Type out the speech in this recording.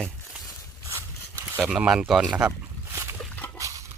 เติมน้ำมันก่อนนะครับ